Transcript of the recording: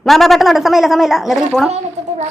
വാ വാ, പെട്ടെന്ന് സമയമില്ല, സമയമില്ല, നെതറിൽ പോണം. വെച്ചിട്ട്.